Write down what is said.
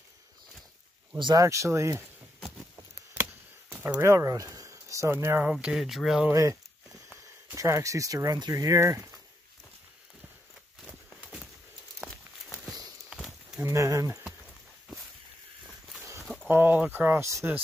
Was actually a railroad. So narrow gauge railway tracks used to run through here. And then all across this.